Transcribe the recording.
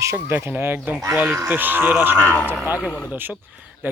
দর্শক দেখেন একদম কোয়ালিটিতে সেরা ষাঁড় বাচ্চা কাকে বলে দর্শক।